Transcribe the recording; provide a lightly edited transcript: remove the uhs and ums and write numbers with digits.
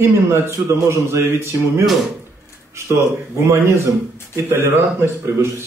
Именно отсюда можем заявить всему миру, что гуманизм и толерантность превыше всего.